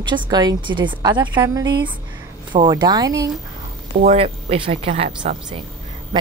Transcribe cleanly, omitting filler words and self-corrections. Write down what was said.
Just going to these other families for dining or if I can help something.